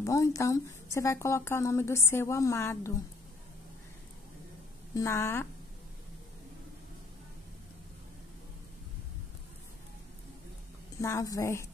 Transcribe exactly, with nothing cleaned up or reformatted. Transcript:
Bom, então, você vai colocar o nome do seu amado na na vértice.